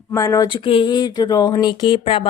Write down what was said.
మనోజ్కి, రోహిణికి, ప్రభా.